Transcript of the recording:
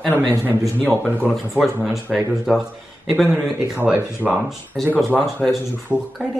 En dat mens neemt dus niet op en dan kon ik geen voicemail inspreken. Dus ik dacht, ik ben er nu, ik ga wel eventjes langs. Dus ik was langs geweest, dus ik vroeg, kan je